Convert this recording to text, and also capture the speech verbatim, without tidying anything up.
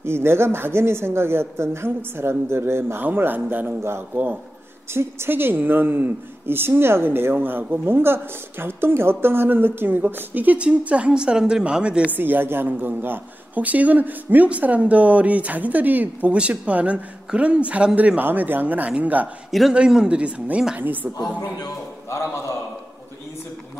이 내가 막연히 생각해왔던 한국 사람들의 마음을 안다는 거하고 책에 있는 이 심리학의 내용하고 뭔가 갸우뚱갸우뚱하는 느낌이고, 이게 진짜 한국 사람들이 마음에 대해서 이야기하는 건가? 혹시 이거는 미국 사람들이 자기들이 보고 싶어하는 그런 사람들의 마음에 대한 건 아닌가? 이런 의문들이 상당히 많이 아, 있었거든요. 그럼요. 나라마다 어떤 인습 문화.